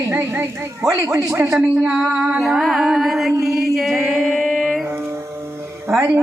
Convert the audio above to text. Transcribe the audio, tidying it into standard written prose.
બોલી કૃષ્ણ કનૈયા લાલ કી જય. હરે.